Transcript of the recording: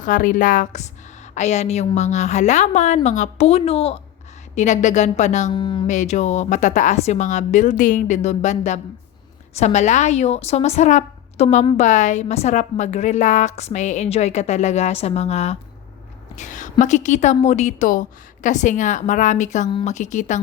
Nakaka-relax. Ayan yung mga halaman, mga puno. Dinagdagan pa ng medyo matataas yung mga building din doon banda sa malayo. So masarap tumambay, masarap mag-relax, mai-enjoy ka talaga sa mga makikita mo dito kasi nga marami kang makikitang.